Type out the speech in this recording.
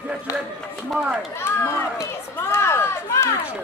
Get ready. Smile, smile. Smile. Picture.